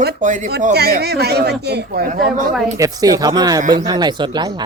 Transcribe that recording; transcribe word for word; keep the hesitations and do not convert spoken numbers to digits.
ปล่อยที่ อดใจ พ่อแม่ ไม่ไหวว่ะเจ๊ ปล่อย ใจบ่ไหว เอฟซีเขามาเบิ่งทางไลฟ์สดหลาย